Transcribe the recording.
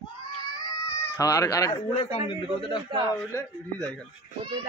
আরেক উড়ে কম কিন্তু কবুতরটা উড়লে উঠে যায় খালি।